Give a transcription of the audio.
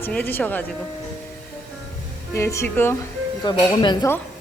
지금 해주셔가지고. 예, 지금 이걸 먹으면서.